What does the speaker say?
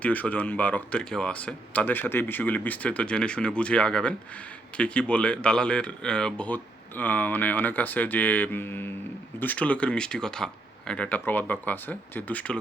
আত্মীয় স্বজন বা রক্তের কেউ আছে, তাদের সাথে এই বিষয়গুলি বিস্তারিত জেনে শুনে বুঝে আগাবেন। কে কী বলে, দালালের বহুত মানে অনেক আছে যে দুষ্ট লোকের মিষ্টি কথা, এটা একটা প্রবাদ বাক্য আছে যে দুষ্ট।